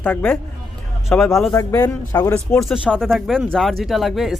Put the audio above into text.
থাকবে। সবাই ভালো থাকবেন, সাগর স্পোর্টসের সাথে থাকবেন। যার যেটা লাগবে।